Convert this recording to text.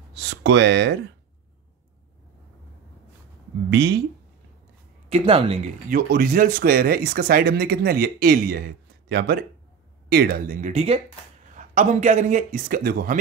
Square B कितना हम लेंगे, जो ओरिजिनल स्क्वायर है इसका साइड हमने कितना लिया, ए लिया है, तो यहाँ पर ए डाल देंगे, ठीक है। अब हम क्या करेंगे, इसका देखो हमें।